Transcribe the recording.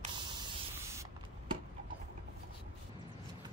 (no speech)